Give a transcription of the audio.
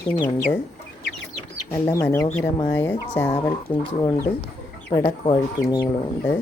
കുഞ്ഞുണ്ട്. നല്ല മനോഹരമായ ചാവൽ കുഞ്ചുമുണ്ട്, പിടക്കോഴി കുഞ്ഞുങ്ങളുമുണ്ട്.